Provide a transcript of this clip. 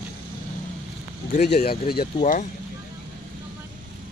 Gereja ya, gereja tua.